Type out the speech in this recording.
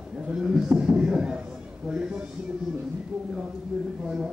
Ja, wenn du nichts dagegen hast. Weil jetzt hast du schon das Mikro und hast es mir nicht, weil du hast.